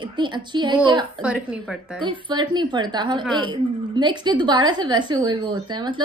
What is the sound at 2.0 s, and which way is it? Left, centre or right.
A woman's voice, centre.